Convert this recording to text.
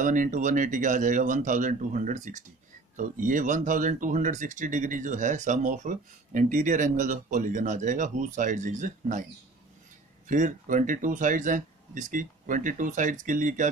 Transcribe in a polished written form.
11 into 180 क्या आ जाएगा 1260। तो ये 1260 डिग्री जो है sum of interior angles of polygon आ जाएगा, whose sides is 9। फिर 22 साइड्स हैं इसकी, 22 साइड्स के लिए क्या